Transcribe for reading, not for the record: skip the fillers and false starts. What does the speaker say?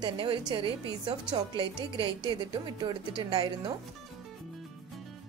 തന്നെ ഒരു ചെറിയ piece of chocolate great ചെയ്തിട്ടും ഇട്ട് കൊടുത്തിട്ടുണ്ടായിരുന്നു.